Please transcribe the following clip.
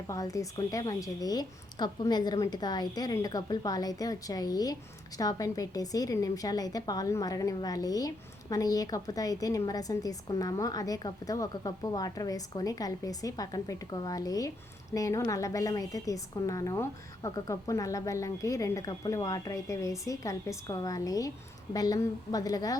పాలు తీసుకుంటే మంచిది. కప్పు మెజర్మెంట్తో అయితే 2 కప్పులు పాలు అయితే వచ్చాయి. స్టవ్ పైన పెట్టేసి 2 నిమిషాలు అయితే పాలను మరగనివ్వాలి. మనం ఏ కప్పుతో అయితే నిమ్మరసం తీసుకున్నామో అదే కప్పుతో 1 కప్పు వాటర్ వేసుకొని కలిపేసి పక్కన పెట్టుకోవాలి. నేను నల్ల బెల్లం అయితే తీసుకున్నాను. 1 కప్పు నల్ల బెల్లంకి 2 కప్పులు వాటర్ అయితే వేసి కలిపేసుకోవాలి. బెల్లం బదులుగా.